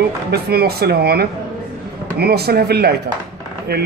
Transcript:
بس بنوصلها هون وبنوصلها في ال lighter.